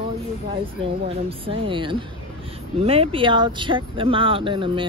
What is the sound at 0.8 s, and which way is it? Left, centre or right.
Speech, centre.